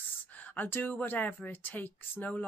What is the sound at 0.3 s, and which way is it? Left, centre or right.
Speech, left.